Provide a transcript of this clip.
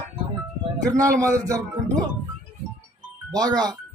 తిరునాళ్ళ మాదిరి జరుపుకుంటూ బాగా.